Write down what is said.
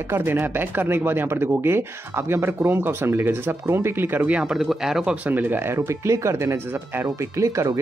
कर देना है। बैक करने के बाद यहाँ पर देखोगे आपके यहाँ पर क्रोम का ऑप्शन मिलेगा। जैसे आप क्रोम पे क्लिक करोगे यहाँ पर देखो एरो का ऑप्शन मिलेगा, एरो पे क्लिक कर देना है। जैसे आप एरो पे क्लिक करोगे।